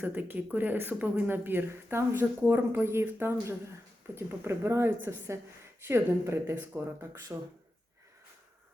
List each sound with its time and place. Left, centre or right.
0.0 s speech: right